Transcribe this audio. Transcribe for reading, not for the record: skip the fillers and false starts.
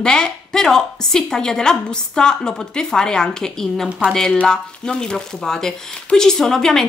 Però se tagliate la busta lo potete fare anche in padella, non vi preoccupate. Qui ci sono ovviamente